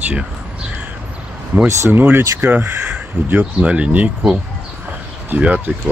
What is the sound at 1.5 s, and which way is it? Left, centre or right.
Speech, right.